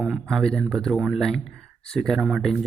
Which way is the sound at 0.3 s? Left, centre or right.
Centre.